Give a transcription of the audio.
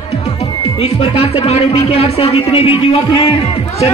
इस प्रकार से बारूडी के ओर से जितने भी युवक हैं।